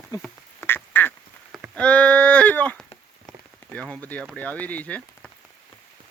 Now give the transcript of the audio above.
એ ભેહું બધી આપણી આવી રહી છે.